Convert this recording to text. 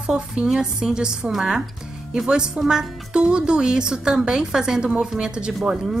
Fofinho assim de esfumar. E vou esfumar tudo isso também fazendo o movimento de bolinha.